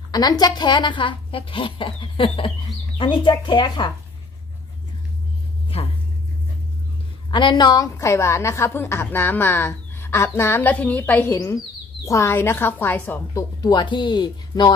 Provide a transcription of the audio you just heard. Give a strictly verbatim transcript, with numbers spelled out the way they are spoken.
อันนั้นแจ็คแท้นะคะแจ็คแท้ อันนี้แจ็คแท้ค่ะ ค่ะ อันนั้นน้องไข่หวานนะคะเพิ่งอาบน้ำมา อาบน้ำแล้วทีนี้ไปเห็นควายนะคะ ควายสองตัวตัวที่นอน